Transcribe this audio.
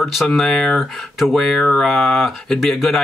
In there to where it'd be a good